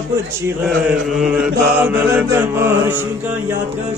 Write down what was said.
Pârcile, dalbele de măr și încă iată.